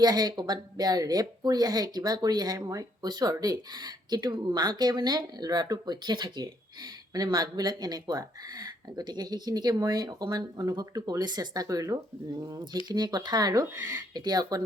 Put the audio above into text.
আহে, ক'ৰবাত বেয়া ৰেপ কৰি আহে, কিবা কৰি আহে, মই কৈছোঁ আৰু দেই। কিন্তু মাকে মানে ল'ৰাটোৰ পক্ষে থাকে, মানে মাকবিলাক এনেকুৱা। গতিকে সেইখিনিকে মই অকণমান অনুভৱটো ক'বলৈ চেষ্টা কৰিলোঁ। সেইখিনিয়ে কথা আৰু এতিয়া অকণ।